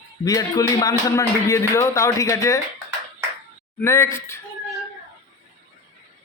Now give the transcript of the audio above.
বিরাট কোহলি মান সম্মান ডুবিয়ে দিল, তাও ঠিক আছে। নেক্সট।